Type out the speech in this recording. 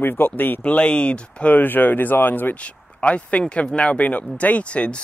We've got the Blade Peugeot designs, which I think have now been updated.